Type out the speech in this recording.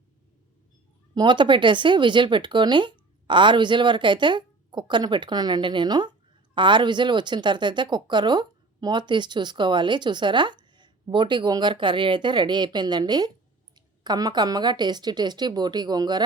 మూత పెట్టేసి విజిల్ పెట్టుకొని 6 విజిల్ వరకు అయితే కుక్కర్ని పెట్టుకున్నానండి నేను. 6 విజిల్ వచ్చిన తర్వాత అయితే కుక్కరు మూత తీసి చూసుకోవాలి. చూసారా, బోటి గోంగూర కర్రీ అయితే రెడీ అయిపోయిందండి. కమ్మ కమ్మగా టేస్టీ టేస్టీ బోటి గోంగూర.